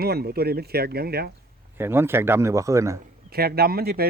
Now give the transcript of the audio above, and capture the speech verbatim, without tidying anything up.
นวลบ่ตัวนี้มันแขกหยังเดียว แขกนวลแขกดำนี่บ่เคินน่ะ แขกดำมันที่ไป